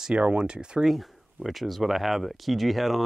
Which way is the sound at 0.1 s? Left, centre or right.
Right.